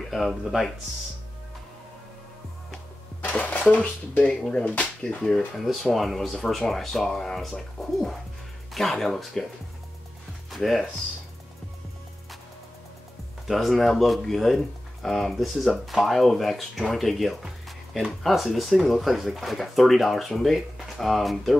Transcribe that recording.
Of the bites. The first bait we're gonna get here, and this one was the first one I saw, and I was like, whew, God, that looks good. This. Doesn't that look good? This is a BioVex Jointed Gill. And honestly, this thing looks like a $30 swim bait. They're